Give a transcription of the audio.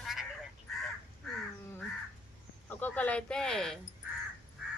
ఒక్కొక్కరు అయితే.